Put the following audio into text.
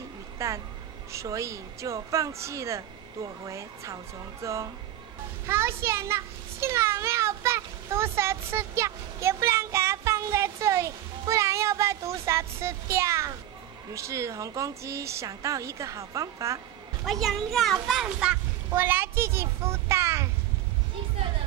与蛋，所以就放弃了，躲回草丛中。好险呐！幸好没有被毒蛇吃掉，也不然给它放在这里，不然又被毒蛇吃掉。于是红公鸡想到一个好方法。我想一个好办法，我来自己孵蛋。金色的。